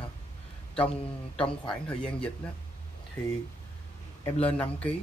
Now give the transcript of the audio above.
Trong khoảng thời gian dịch đó thì em lên 5 kg.